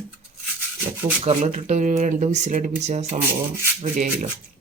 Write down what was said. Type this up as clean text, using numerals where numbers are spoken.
കുക്കറിലിട്ടിട്ട് ഒരു 2 വിസിലടിപ്പിച്ച സംഭവം റെഡിയായില്ലോ.